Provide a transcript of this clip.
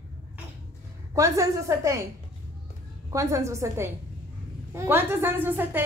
Quantos anos você tem? Quantos anos você tem? Quantos anos você tem?